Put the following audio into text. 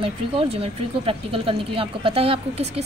Geometry को, और geometry को प्रैक्टिकल करने के लिए आपको पता है आपको किस किस।